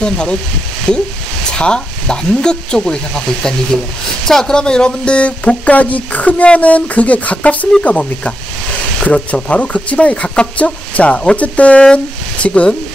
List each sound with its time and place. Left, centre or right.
0.0 s speech: centre
4.3 s speech: centre